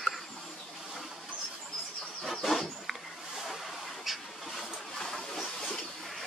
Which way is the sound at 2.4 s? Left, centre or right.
Centre.